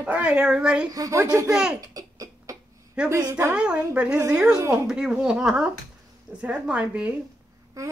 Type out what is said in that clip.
All right, everybody, what you think? He'll be styling, but his ears won't be warm. His head might be.